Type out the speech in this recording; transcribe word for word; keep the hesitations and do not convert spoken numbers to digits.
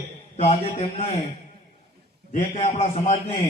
તો આજે તેમને જે કંઈ આપણા સમાજને.